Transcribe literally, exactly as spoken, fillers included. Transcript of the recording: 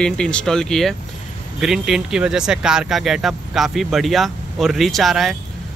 Tint install की है। Green tint की वजह से कार का गेटअप काफ़ी बढ़िया और रिच आ रहा है।